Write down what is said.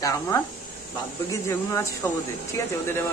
আমার বাদ বাকি যেগুলো আছে সব ওদের, ঠিক আছে? ওদের।